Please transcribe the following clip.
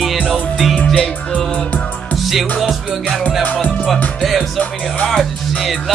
N-O-D, J Bug. Shit, who else we got on that motherfucker? Damn, so many artists. Shit.